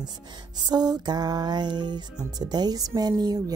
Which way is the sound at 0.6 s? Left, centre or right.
Right.